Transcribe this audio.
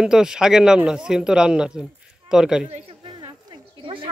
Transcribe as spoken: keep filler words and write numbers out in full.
তো শাকের নাম না, সিম তো রান্নার জন্য তরকারি।